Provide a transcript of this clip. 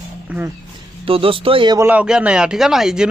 तो दोस्तों ये वाला हो गया नया, ठीक है ना। ये।